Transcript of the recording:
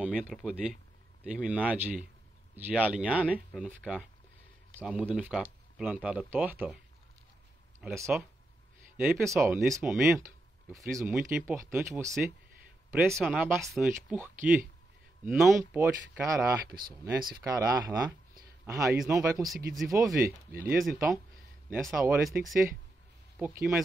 Momento para poder terminar de alinhar, né? Para não ficar, só a muda não ficar plantada torta, ó. Olha só. E aí, pessoal, nesse momento, eu friso muito que é importante você pressionar bastante, porque não pode ficar ar, pessoal, né? Se ficar ar lá, a raiz não vai conseguir desenvolver, beleza? Então, nessa hora, você tem que ser um pouquinho mais